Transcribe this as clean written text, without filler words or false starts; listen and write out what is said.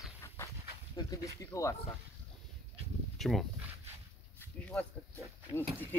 Только без пипиласа. Почему? Пипилас как-то.